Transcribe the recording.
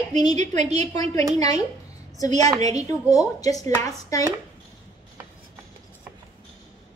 We needed 28.29. So we are ready to go. Just last time.